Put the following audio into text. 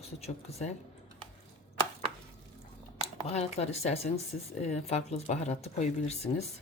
Çok güzel. Baharatlar isterseniz siz farklı baharatlı koyabilirsiniz.